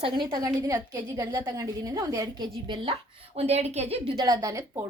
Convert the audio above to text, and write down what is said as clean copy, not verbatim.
ಸಗಣಿ ತಗೊಂಡಿದ್ದೀನಿ, 10 ಕೆಜಿ ಗಂಜಲ ತಗೊಂಡಿದ್ದೀನಿ ಅಂದರೆ ಒಂದು 2 ಕೆಜಿ ಬೆಲ್ಲ, ಒಂದು 2 ಕೆಜಿ ದ್ವಿದಳ ಧಾನ್ಯದ ಪೌಡರ್.